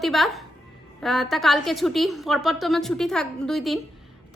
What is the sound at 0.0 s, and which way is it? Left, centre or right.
A woman's voice, centre.